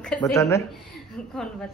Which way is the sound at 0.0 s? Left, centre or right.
Centre.